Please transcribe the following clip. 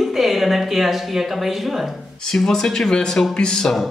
Inteira, né? Porque acho que ia acabar enjoando. Se você tivesse a opção